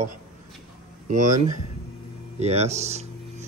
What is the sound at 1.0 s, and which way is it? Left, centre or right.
Speech, right.